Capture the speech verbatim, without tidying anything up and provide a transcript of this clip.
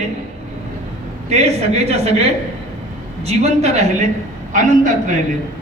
ते सगळेच्या सगळे जिवंत राहिले, आनंदात राहिले.